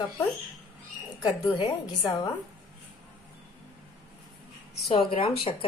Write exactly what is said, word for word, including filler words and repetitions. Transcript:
Cup कद्दू है घिसा हुआ, सौ ग्राम शक्कर।